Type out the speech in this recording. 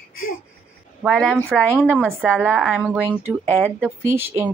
While I'm frying the masala, I'm going to add the fish in.